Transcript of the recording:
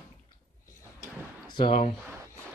So.